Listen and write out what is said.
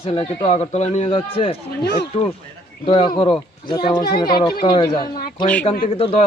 ছেলেকে তো আগরতলা নিয়ে যাচ্ছে, একটু দয়া করো যাতে আমার ছেলেটা রক্ষা হয়ে যায়। এখান থেকে তো দয়া।